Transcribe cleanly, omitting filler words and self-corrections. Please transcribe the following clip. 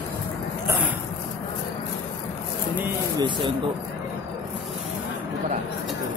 Ini WC untuk opera.